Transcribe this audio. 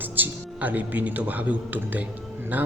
দিচ্ছি। আলী বিনীতভাবে উত্তর দেয়, না।